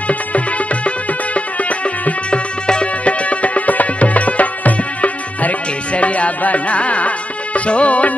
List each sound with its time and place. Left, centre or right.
0.1 s music: left
2.6 s music: left